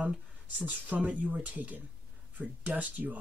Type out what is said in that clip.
Since from it you were taken, for dust you